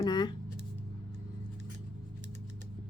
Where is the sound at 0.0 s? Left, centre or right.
Centre.